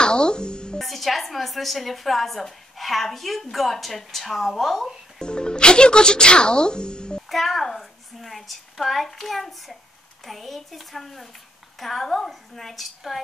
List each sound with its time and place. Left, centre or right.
0.0 s music: left
0.7 s a woman's voice: centre
5.2 s speech: left
7.2 s a woman's voice: centre